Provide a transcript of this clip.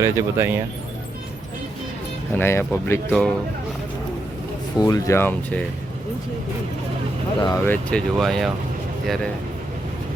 છે બધા અહીંયા. અને અહીંયા પબ્લિક તો ફૂલ જામ છે, બધા આવે જ છે જોવા અહીંયા અત્યારે.